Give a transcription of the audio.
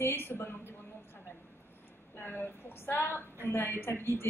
Ce bon environnement de travail. Pour ça, on a établi des